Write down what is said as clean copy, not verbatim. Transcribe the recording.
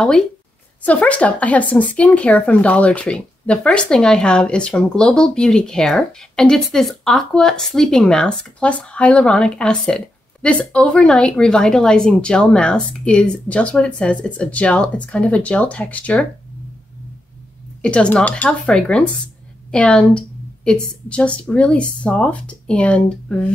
We? So first up, I have some skincare from Dollar Tree. The first thing I have is from Global Beauty Care, and it's this Aqua Sleeping Mask plus Hyaluronic Acid. This overnight revitalizing gel mask is just what it says. It's a gel. It's kind of a gel texture. It does not have fragrance, and it's just really soft and